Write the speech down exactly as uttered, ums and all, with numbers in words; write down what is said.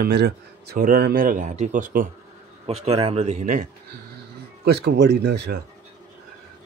मेरो छोरो र मेरो घाँटी कसको कसको राम्रो देखिने, कसको बढी नछ।